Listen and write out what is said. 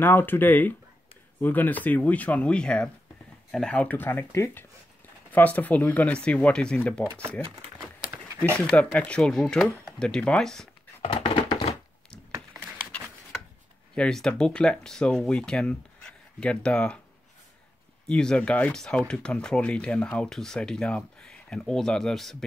Now today we're going to see which one we have and how to connect it. First of all, we're going to see what is in the box here. This is the actual router, the device. Here is the booklet, so we can get the user guides, how to control it and how to set it up and all the other